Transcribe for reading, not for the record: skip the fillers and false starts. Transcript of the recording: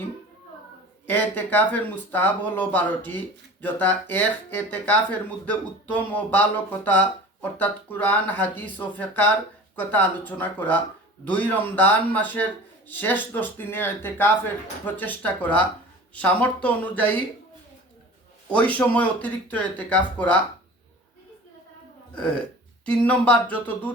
এতেকাফের মুস্তাহাব হলো 12টি, যথা: 1. এতেকাফের মধ্যে উত্তম ও ভালো কথা অর্থাৎ কুরআন, হাদিস ও ফেকার কথা আলোচনা করা। 2. রমজান মাসের শেষ 10 দিনে এতেকাফের প্রচেষ্টা করা। সামর্থ্য অনুযায়ী ওই সময় অতিরিক্ত এতেকাফ করা। 3 নম্বর, যতদূর।